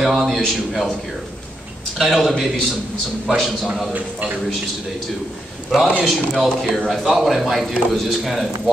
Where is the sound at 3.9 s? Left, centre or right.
Right.